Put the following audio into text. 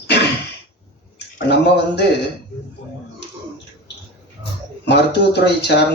நம்ம வந்து மருத்துவத்துறை சார்ந்த.